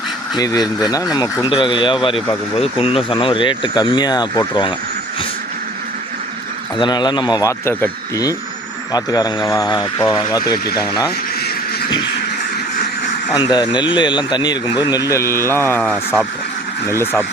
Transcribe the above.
மீதி இருந்ததுன்னா நம்ம குண்டு ரக வியாபாரி பார்க்கும்போது குண்டும் சன்னமும் ரேட்டு கம்மியாக போட்டுருவாங்க. அதனால் நம்ம வாத்தை கட்டி வாத்துக்காரங்க வாத்து கட்டிட்டாங்கன்னா அந்த நெல் எல்லாம் தண்ணி இருக்கும்போது நெல் எல்லாம் சாப்பிட்ரும். நெல் சாப்பிட்டு.